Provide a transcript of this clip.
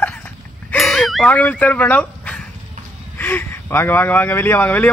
வாங்க மிஸ்டர் பிரணவ், வாங்க வாங்க வாங்க, வெளியே வாங்க, வெளியே.